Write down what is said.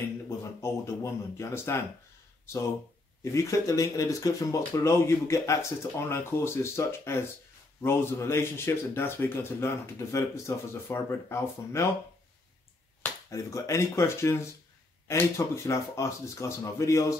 With an older woman. Do you understand? So if you click the link in the description box below, you will get access to online courses such as Roles and Relationships, and that's where you're going to learn how to develop yourself as a thoroughbred alpha male. And if you've got any questions, any topics you'd like for us to discuss in our videos,